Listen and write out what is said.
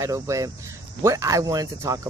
But what I wanted to talk